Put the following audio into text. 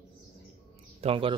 Então agora